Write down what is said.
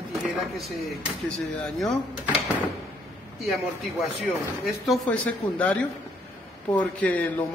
Tijera que se dañó y amortiguación. Esto fue secundario porque lo